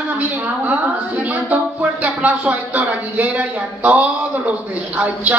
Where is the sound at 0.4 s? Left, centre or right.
Right.